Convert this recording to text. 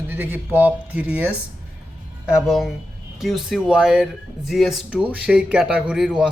যদি দেখি pop 3S এবং QCY এর GS2, সেই ক্যাটাগরির।